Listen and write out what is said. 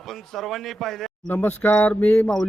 आपण सर्वांनी पाहिले. नमस्कार, मी माऊली.